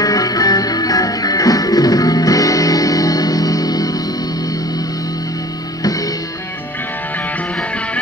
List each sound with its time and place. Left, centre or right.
0.0 s music: left
5.8 s music: left